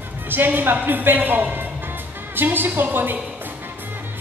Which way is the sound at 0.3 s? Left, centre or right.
Right.